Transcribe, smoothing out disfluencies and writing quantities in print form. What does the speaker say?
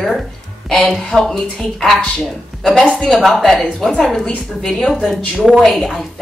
And help me take action. The best thing about that is once I released the video, the joy I